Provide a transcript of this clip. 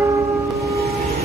(no speech)